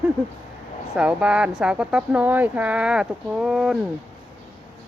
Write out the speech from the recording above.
สาวบ้านสาวก็ต๊อบน้อยค่ะ ทุกคน